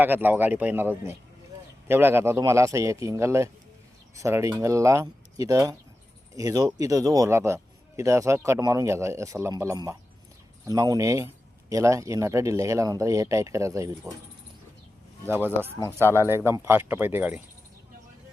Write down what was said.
ताकद लावा, गाडी पाहणारच नाही. तेवढ्या करता तुम्हाला असं एक इंगल, सरळ इंगलला इथं हे जो इथं जो होल राहतं तिथं असा कट मारून घ्यायचा, असं लंबा लंबा. आणि मागून हे याला हे नटं ढिल्ले केल्यानंतर हे टाईट करायचं आहे बिलकुल जबरदस्त. मग चालायला एकदम फास्ट पाहिजे गाडी.